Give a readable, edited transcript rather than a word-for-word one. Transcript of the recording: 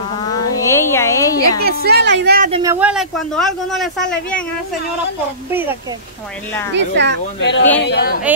Ah, ella. Es que sé la idea de mi abuela y cuando algo no le sale bien a esa señora por vida que... Abuela. Dice, Pero ella